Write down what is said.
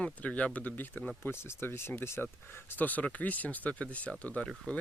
Я буду бігти на пульсі 180, 148, 150 ударів в хвилину.